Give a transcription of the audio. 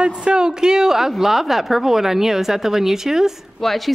It's so cute. I love that purple one on you. Is that the one you choose? Well, I choose